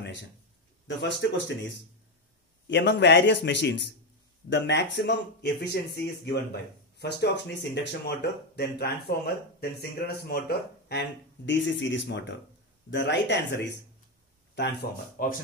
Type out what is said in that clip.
The first question is, among various machines, the maximum efficiency is given by. First option is induction motor, then transformer, then synchronous motor and DC series motor. The right answer is transformer. Option